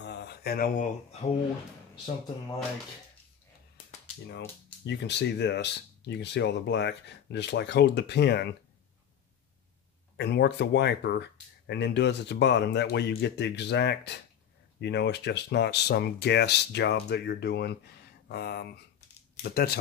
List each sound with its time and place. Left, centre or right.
0.0 s a sound: left
4.8 s speech: left
10.1 s speech: left